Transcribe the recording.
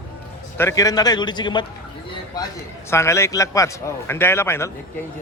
तर किरण दादा, या जोडीची किंमत? पाच आहे. सांगायला 1 लाख 5. हो. आणि द्यायला फायनल? 81.